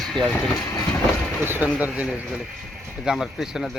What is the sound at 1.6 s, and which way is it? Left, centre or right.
Speech, right.